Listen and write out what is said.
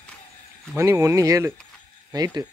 மணி 1:07 night.